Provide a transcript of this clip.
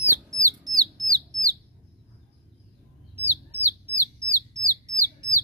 (no speech)